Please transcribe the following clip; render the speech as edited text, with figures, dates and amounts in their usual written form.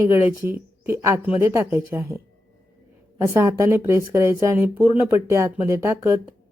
गळ्याची ती आतमध्ये टाकायची आहे. असं हाताने प्रेस करायचं आणि पूर्ण पट्टी आतमध्ये टाकत.